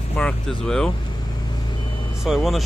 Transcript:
Marked as well. So I want to